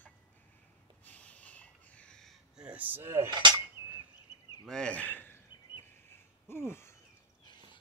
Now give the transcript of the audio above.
Yes, sir. Man. Whew.